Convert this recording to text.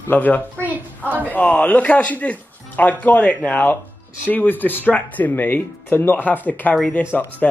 Love ya. Bring it. Oh, look how she did. I got it now. She was distracting me to not have to carry this upstairs.